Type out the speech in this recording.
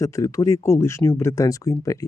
Території колишньої Британської імперії.